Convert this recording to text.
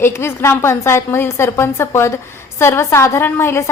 21 ग्रामपंचायतमधील सरपंच पद सर्वसाधारण महिलेसाठी.